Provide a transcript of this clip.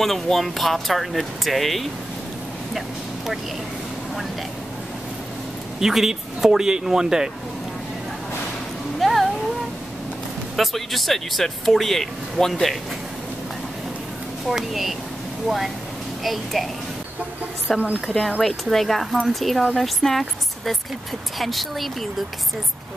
More than one Pop-Tart in a day? No, 48. One day. You could eat 48 in one day. No. That's what you just said. You said 48, one day. 48, one a day. Someone couldn't wait till they got home to eat all their snacks. So this could potentially be Lucas's